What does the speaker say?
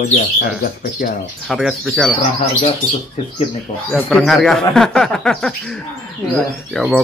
Aja harga spesial. Harga spesial. Perang harga khusus Siskin nih kok. Ya, perang harga. Ya. Ya.